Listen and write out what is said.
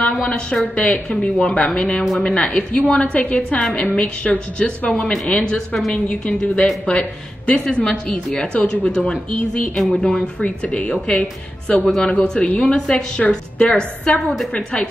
I want a shirt that can be worn by men and women. Now, if you want to take your time and make shirts just for women and just for men, you can do that, but this is much easier. I told you we're doing easy and we're doing free today, okay? So we're going to go to the unisex shirts. There are several different types.